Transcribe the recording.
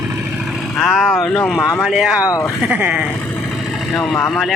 อ้าว น้องหมามาแล้ว น้องหมามาแล้